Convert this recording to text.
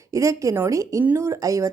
ಇದಕ್ಕೆ ನೋಡಿ 250.